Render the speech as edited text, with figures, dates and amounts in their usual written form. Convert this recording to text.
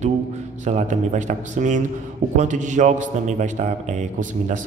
Do celular também vai estar consumindo, o quanto de jogos também vai estar consumindo a sua.